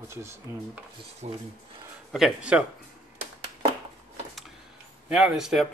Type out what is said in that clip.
Which is just floating. Okay, so now this step.